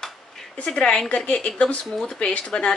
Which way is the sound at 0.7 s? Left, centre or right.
Left.